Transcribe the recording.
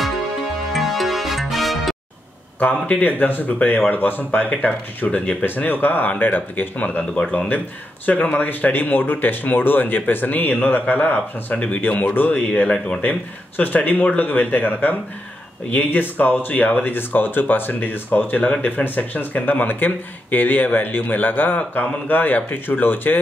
Competitive exams prepare అయ్యే వాళ్ళ కోసం పాకెట్ ఆప్టిట్యూడ్ అని చెప్పేసి ఒక ఆండ్రాయిడ్ అప్లికేషన్ మనకు అందుబాటులో ఉంది. సో ఇక్కడ మనకి study mode, test mode అని చెప్పేసి ఎన్నో రకాల ఆప్షన్స్ అండి, వీడియో మోడు ఇలాంటివి ఉంటాయి. సో స్టడీ మోడ్లోకి వెళ్తే కనుక ఏజెస్ కావచ్చు, యావరేజెస్ కావచ్చు, పర్సంటేజెస్ కావచ్చు, ఇలాగ డిఫరెంట్ సెక్షన్స్ కింద మనకి ఏరియా, వాల్యూమ్ ఇలాగా కామన్గా యాప్టిట్యూడ్లో వచ్చే.